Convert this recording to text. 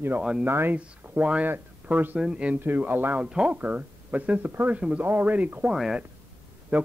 a nice, quiet person into a loud talker, but since the person was already quiet, they'll